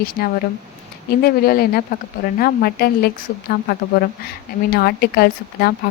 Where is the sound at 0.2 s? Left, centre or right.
Left.